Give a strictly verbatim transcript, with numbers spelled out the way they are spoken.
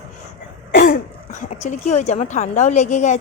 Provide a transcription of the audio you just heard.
Actually কী হয়েছে, আমার ঠান্ডাও লেগে গেছে।